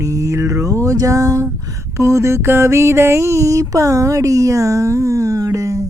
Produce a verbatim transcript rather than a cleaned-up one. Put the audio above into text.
ரோஜா புது கவிதை பாடியாட.